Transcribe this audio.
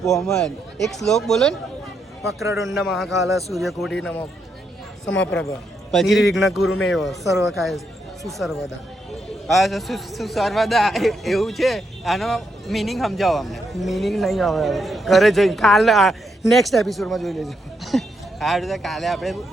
Bouman, એક શ્લોક બોલો ને. વક્રતુંડ મહાકાલ સૂર્યકોટી નમો સમપ્રભ. પછી? નિર્વિઘ્ન કુરુમેવ સર્વકાય સુસર્વદા. હા, સર્વદા એવું છે. આનો મિનિંગ સમજાવો અમને. મિનિંગ નહીં આવે હવે. ઘરે જઈને કાલ નેક્સ્ટ એપિસોડમાં જોઈ લેજો. હા, તો કાલે આપણે.